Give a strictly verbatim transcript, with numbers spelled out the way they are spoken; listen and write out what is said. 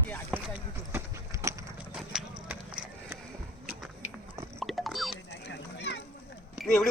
तू एवढी.